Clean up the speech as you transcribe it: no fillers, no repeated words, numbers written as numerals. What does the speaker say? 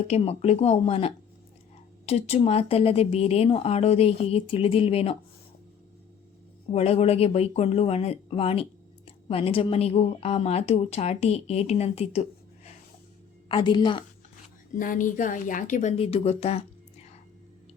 ಮಕ್ಕಳಿಗೂ ಅವಮಾನ. ಚುಚ್ಚು ಮಾತಲ್ಲದೆ ಬೇರೇನೂ ಆಡೋದೇ ಈಕೆಗೆ ತಿಳಿದಿಲ್ವೇನೋ ಒಳಗೊಳಗೇ ಬೈಕೊಂಡ್ಳು ವಾಣಿ. ವನಜಮ್ಮನಿಗೂ ಆ ಮಾತು ಚಾಟಿ ಏಟಿನಂತಿತ್ತು. ಅದಿಲ್ಲ, ನಾನೀಗ ಯಾಕೆ ಬಂದಿದ್ದು ಗೊತ್ತಾ?